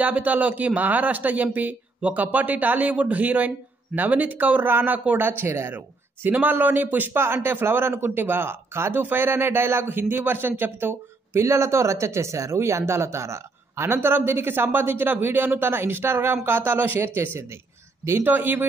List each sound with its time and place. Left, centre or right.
0.0 s speech: right